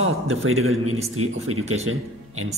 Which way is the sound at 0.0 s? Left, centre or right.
Right.